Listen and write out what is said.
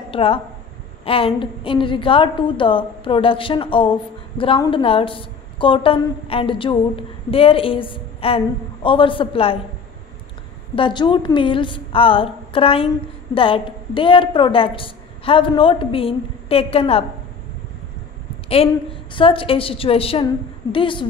And in regard to the production of groundnuts, cotton and jute, there is an oversupply. The jute mills are crying that their products have not been taken up. In such a situation, this